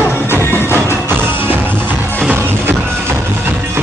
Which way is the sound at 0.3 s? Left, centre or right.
Left.